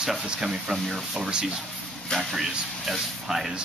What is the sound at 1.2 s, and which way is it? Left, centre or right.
Speech, centre.